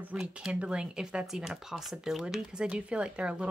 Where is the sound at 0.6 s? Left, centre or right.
Right.